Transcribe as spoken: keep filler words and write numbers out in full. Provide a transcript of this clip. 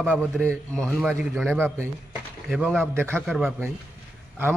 ବାବଦରେ ମୋହନ ମାଝୀକୁ ଜଣାଇବା ପାଇଁ ଏବଂ ଆଉ ଦେଖା କରିବା ପାଇଁ। ଆମ।